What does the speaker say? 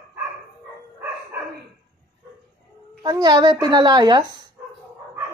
Anyari, pinalayas?